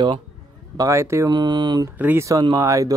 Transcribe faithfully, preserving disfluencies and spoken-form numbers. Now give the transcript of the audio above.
Baka ito yung reason mga idol.